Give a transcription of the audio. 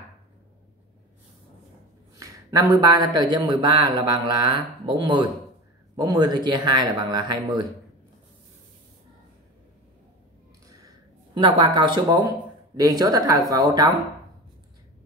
53 ta trừ cho 13 là bằng là 40. 40 ta chia 2 là bằng là 20. Chúng ta qua câu số 4, điền số thích hợp vào ô trống.